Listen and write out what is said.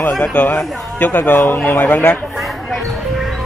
Cảm ơn các cô ha. Chúc các cô mua may bán đắt.